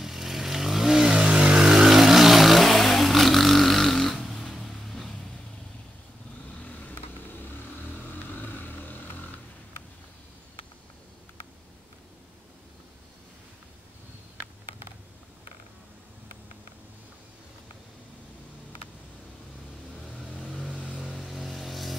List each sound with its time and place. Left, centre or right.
0.0 s vehicle: centre
4.3 s a sound: centre
8.4 s vehicle: left
21.0 s vehicle: centre